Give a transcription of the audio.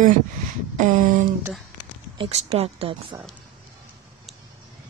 And extract that file.